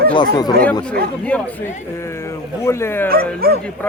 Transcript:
Класно зроблено. Немцы более люди.